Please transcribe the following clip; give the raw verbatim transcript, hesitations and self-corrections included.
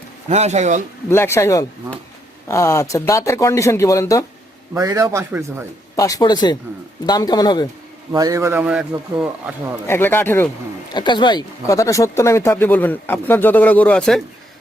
হ্যাঁ, সাইওয়াল। ব্ল্যাক শাহিওয়াল। হ্যাঁ। আচ্ছা, দাঁতের কন্ডিশন কি বলেন তো? ভাই, এটাও পাশ পেয়েছে ভাই। পাশ পড়েছে। দাম কেমন হবে? ভাই, এবারে আমরা এক লক্ষ আঠারো হাজার। এক লাখ আঠেরো। আকাশ ভাই, কথাটা সত্য না মিথ্যা আপনি বলবেন। আপনার যতগুলো গরু আছে।